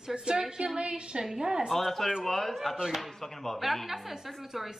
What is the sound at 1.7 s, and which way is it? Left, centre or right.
A woman's voice, centre.